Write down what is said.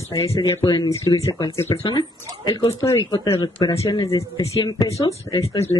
Hasta ese día pueden inscribirse cualquier persona. El costo de cuota de recuperación es de 100 pesos. Esto es